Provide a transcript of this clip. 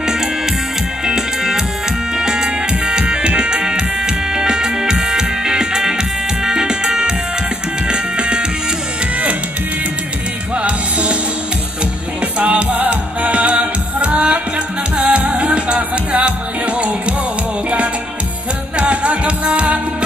มีความสุข อยู่กับสาวนารักกันนานๆตาสัญญาเพื่ออยู่คู่กันถึงหน้าทำงาน